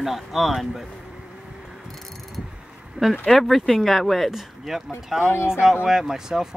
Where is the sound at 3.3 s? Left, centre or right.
Centre.